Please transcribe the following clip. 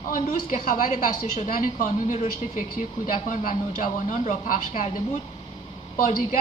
آن روز که خبر بسته شدن کانون رشد فکری کودکان و نوجوانان را پخش کرده بود، بازیگر.